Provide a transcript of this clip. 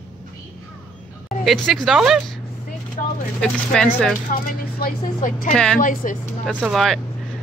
It's $6? $6. Expensive. Like how many slices? Like 10 slices. No. That's a lot.